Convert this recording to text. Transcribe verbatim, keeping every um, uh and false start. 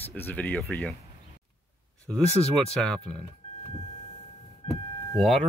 This is a video for you. So this is what's happening. Water.